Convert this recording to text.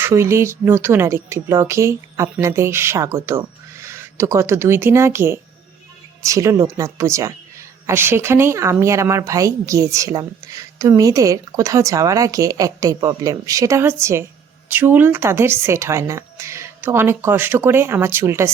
শৈলীর নতুন আরেকটি ব্লগে আপনাদের স্বাগত। তো গত 2 দিন আগে ছিল লোকনাথ পূজা, আর সেখানেই আমি আর আমার ভাই গিয়েছিলাম। তো মেয়েদের কোথাও যাওয়ার আগে একটাই প্রবলেম, সেটা হচ্ছে চুল তাদের সেট হয় না। তো অনেক কষ্ট করে আমার চুলটা।